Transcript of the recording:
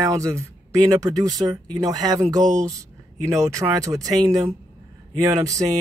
Of being a producer, you know, having goals, you know, trying to attain them, you know what I'm saying?